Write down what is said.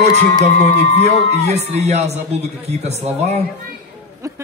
Очень давно не пел, и если я забуду какие-то слова,